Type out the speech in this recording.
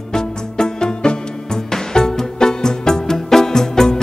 (no speech)